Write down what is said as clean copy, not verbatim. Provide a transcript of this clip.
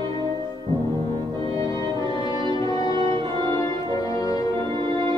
(no speech)